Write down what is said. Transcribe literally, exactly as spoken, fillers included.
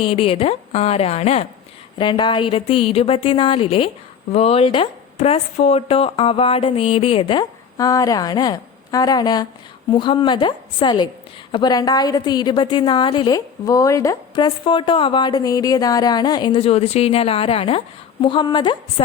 നേടിയത് ആരാണ്? രണ്ടായിരത്തി ഇരുപത്തിനാലിലെ world press photo award നേടിയത് ആരാണ്? ആരാണ്? മുഹമ്മദ് സലീം. അപ്പോൾ രണ്ടായിരത്തി ഇരുപത്തിനാലിലെ world press photo award നേടിയത് ആരാണ് എന്ന് ചോദിച്ചു കഴിഞ്ഞാൽ ആരാണ്? മുഹമ്മദ്.